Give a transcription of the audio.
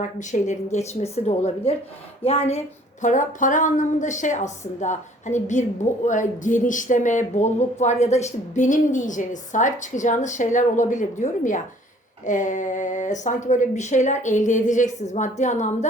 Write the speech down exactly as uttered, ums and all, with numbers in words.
Bir şeylerin geçmesi de olabilir. Yani para para anlamında şey aslında hani bir bo, e, genişleme, bolluk var ya da işte benim diyeceğiniz, sahip çıkacağınız şeyler olabilir diyorum ya. E, sanki böyle bir şeyler elde edeceksiniz maddi anlamda.